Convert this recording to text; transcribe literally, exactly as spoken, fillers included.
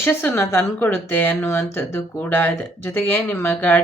ಯಶಸ್ಸನ್ನ ತಂದ್ಕೊಡುತ್ತೆ ಅನ್ನುವಂಥದ್ದು ಕೂಡ ಇದೆ. ಜೊತೆಗೆ ನಿಮ್ಮ ಗಾಡಿ.